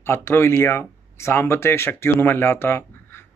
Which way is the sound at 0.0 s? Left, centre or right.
Left.